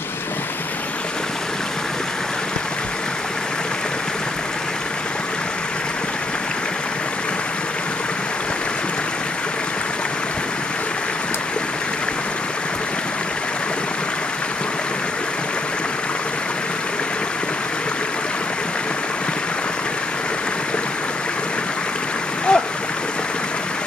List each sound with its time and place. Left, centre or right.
22.5 s stream: centre